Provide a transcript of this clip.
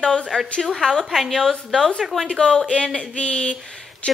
Those are 2 jalapenos. Those are going to go in the